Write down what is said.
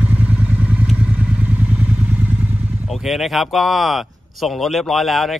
โอเคนะครับก็ส่งรถเรียบร้อยแล้วนะ